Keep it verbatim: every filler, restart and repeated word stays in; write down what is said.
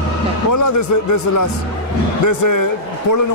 Hola desde, desde las desde Portland.